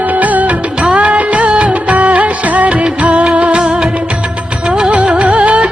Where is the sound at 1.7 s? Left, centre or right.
Right.